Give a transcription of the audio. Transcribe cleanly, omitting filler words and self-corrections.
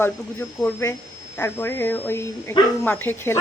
গল্প গুজব করবে, তারপরে ওই একটু মাঠে খেলবে।